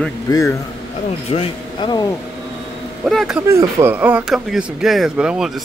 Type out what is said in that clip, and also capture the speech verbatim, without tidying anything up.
Drink beer. I don't drink. I don't. What did I come in here for? Oh, I come to get some gas, but I wanted to.